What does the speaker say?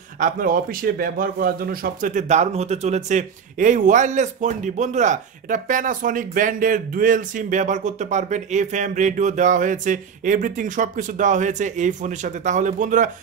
আপনার অফিসে ব্যবহার করার জন্য সবচাইতে দারুণ হতে চলেছে এই ওয়্যারলেস ফোনটি। বন্ধুরা, এটা প্যানাসনিক ব্র্যান্ডের ডুয়েল সিম ব্যবহার করতে পারবেন, FM radio দেওয়া হয়েছে, এভরিথিং সব কিছু দেওয়া হয়েছে এই ফোনের সাথে। তাহলে বন্ধুরা,